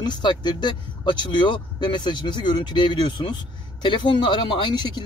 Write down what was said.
Takdirde açılıyor ve mesajınızı görüntüleyebiliyorsunuz. Telefonla arama aynı şekilde.